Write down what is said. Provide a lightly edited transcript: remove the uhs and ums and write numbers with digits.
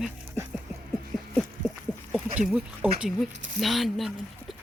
เอาจริงเว้ยเอาจริงเว้ยนั่นนั่นนั่น